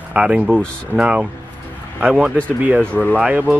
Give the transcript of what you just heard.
Adding boost. Now, I want this to be as reliable